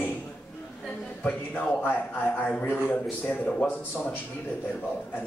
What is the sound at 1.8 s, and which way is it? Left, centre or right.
Speech, left.